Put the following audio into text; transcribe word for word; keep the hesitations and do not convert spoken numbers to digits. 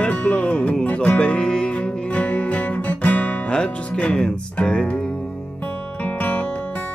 That blows, oh babe, I just can't stay.